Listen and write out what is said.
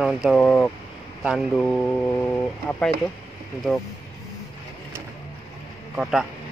Untuk tandu apa itu? Untuk kotak.